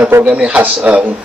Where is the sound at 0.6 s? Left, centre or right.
Right.